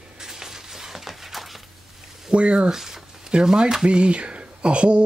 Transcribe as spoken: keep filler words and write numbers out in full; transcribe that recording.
Where there might be a hole.